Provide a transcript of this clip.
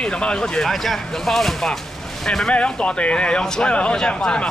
200块钱，200 200。哎，妹妹用大块呢，用吹嘛好食，这嘛。